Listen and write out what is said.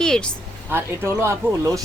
আর এটা হলো আপু।